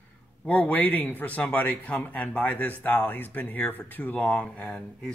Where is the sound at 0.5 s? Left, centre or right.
Left.